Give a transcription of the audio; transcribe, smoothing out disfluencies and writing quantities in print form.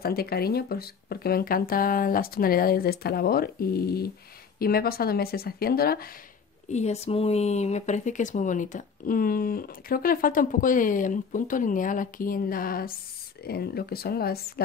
Bastante cariño, pues, porque me encantan las tonalidades de esta labor y me he pasado meses haciéndola y me parece que es muy bonita. Creo que le falta un poco de punto lineal aquí en lo que son las